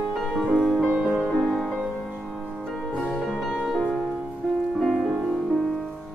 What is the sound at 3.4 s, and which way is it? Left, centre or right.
Music, centre.